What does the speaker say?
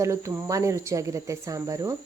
ತುಂಬಾ ರುಚಿಯಾಗಿರುತ್ತೆ ಸಾಂಬಾರು.